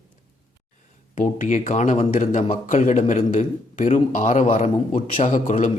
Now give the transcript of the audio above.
போட்டியை காண வந்திருந்த மக்களிடமிருந்து பெரும் ஆரவாரமும் உற்சாக குரலும்.